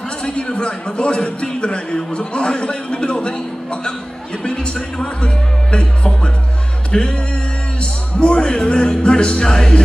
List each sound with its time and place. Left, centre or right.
0.2 s speech: left
6.9 s a sound: left
7.8 s speech: left